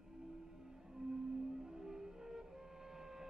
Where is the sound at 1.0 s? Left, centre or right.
Centre.